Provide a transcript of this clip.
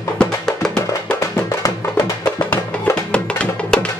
(no speech)